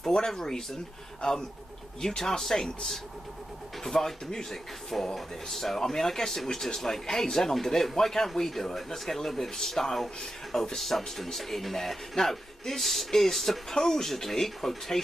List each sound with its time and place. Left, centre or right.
0.3 s speech: centre
5.1 s speech: centre